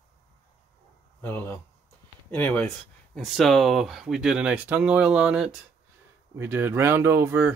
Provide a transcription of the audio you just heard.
I don't know. Anyways, and so we did a nice tung oil on it. We did roundover.